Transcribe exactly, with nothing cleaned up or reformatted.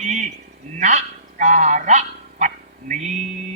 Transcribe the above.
ณ กาละบัดนี้